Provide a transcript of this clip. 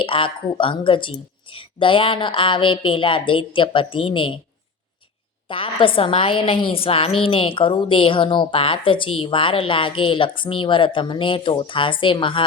આખું અંગજી. દયા ન આવે પેલા દૈત્યપતિને. તાપ સમાય નહીં સ્વામીને, કરું દેહનો પાતજી. વાર લાગે લક્ષ્મીવર તમને તો થાશે મહા.